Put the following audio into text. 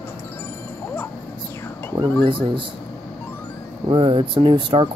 Whatever this is. It's a new Star.